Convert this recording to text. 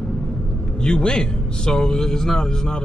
You win. So it's not.